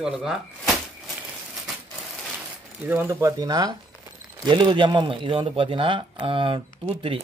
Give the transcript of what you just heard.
வளர்க்கலாம். இது வந்து பார்த்தீங்கன்னா 70 mm. இது வந்து பார்த்தீங்கன்னா 23.